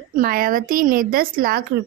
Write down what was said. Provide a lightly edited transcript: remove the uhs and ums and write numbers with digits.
मायावती ने 10 लाख।